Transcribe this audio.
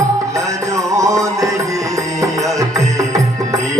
लजो नहीं अति।